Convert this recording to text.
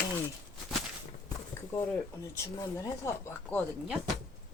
네. 그거를 오늘 주문을 해서 왔거든요.